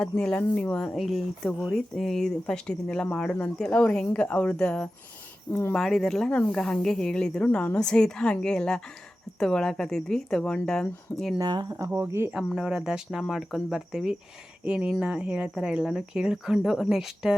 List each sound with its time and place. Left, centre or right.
0.0 s speech: centre
0.9 s speech: centre
5.5 s speech: left
5.7 s speech: centre
11.3 s speech: right
11.9 s speech: right
12.5 s speech: centre
15.5 s speech: centre